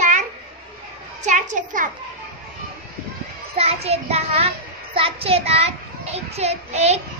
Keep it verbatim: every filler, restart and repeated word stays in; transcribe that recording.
चार, चार छेद सात, सहा छेद दहा, सात छेद आठ, एक छेद एक.